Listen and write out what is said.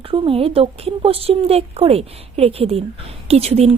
রুমের দক্ষিণ পশ্চিম দিক করে রেখে দিন। কিছুদিন।